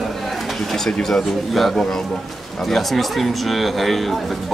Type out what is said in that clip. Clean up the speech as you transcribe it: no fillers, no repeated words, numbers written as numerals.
Že či sedí vzadu Gábor alebo Adam. Ja si myslím, že hej, tak.